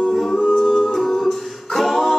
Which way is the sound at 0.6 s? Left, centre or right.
Centre.